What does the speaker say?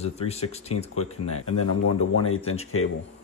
Is a 3/16 quick connect. And then I'm going to 1/8 inch cable.